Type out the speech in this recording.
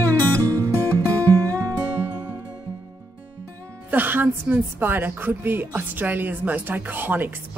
The huntsman spider could be Australia's most iconic spider.